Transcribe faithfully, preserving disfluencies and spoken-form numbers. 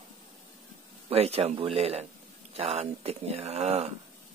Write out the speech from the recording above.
Wah, jambu lelan cantiknya.